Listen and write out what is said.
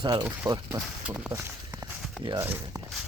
Zaraz formę, kurwa. Ja jebie.